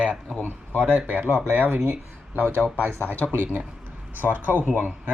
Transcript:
8ครับผมพอได้ 8 รอบแล้วทีนี้เราจะเอาปลายสายช็อกโกแลตเนี่ยสอดเข้าห่วงนะ